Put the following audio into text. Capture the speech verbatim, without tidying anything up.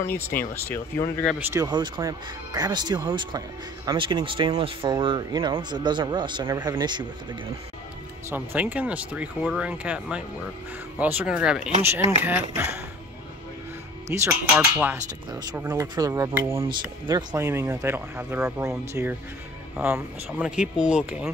Don't need stainless steel. If you wanted to grab a steel hose clamp, grab a steel hose clamp. I'm just getting stainless for, you know, so it doesn't rust. I never have an issue with it again. So I'm thinking this three quarter end cap might work. We're also gonna grab an inch end cap. These are hard plastic though, so we're gonna look for the rubber ones. They're claiming that they don't have the rubber ones here. Um, so I'm gonna keep looking.